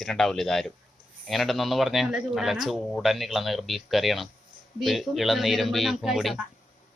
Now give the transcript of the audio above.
ഉണ്ടാവില്ല ഇതാരും. എങ്ങനെ ഉണ്ടെന്നൊന്ന് പറഞ്ഞേ. നല്ല ചൂടൻ ഇളനീർ ബീഫ് കറിയാണ്. ഇളനീരും ബീഫും കൂടി.